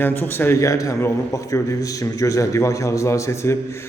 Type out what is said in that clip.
Yəni çox səliqəli təmir olunub. Bax gördüyünüz kimi gözəl divar kağızları seçilib.